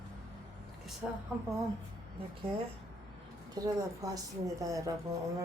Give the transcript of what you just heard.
그래서 한번 이렇게 들여다 보았습니다, 여러분. 오늘.